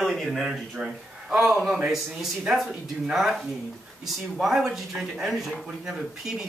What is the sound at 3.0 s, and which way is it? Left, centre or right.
Speech, centre.